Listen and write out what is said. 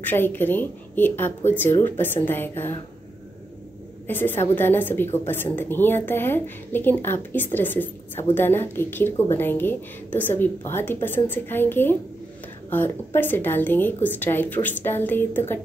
Try करें, ये आपको ज़रूर पसंद आएगा। वैसे साबूदाना सभी को पसंद नहीं आता है, लेकिन आप इस तरह से साबूदाना की खीर को बनाएंगे तो सभी बहुत ही पसंद से खाएंगे। और ऊपर से डाल देंगे कुछ ड्राई फ्रूट्स डाल देंगे तो।